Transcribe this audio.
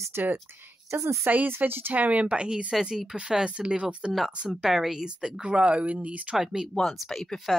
To, he doesn't say he's vegetarian, but he says he prefers to live off the nuts and berries that grow, and he's tried meat once, but he prefers.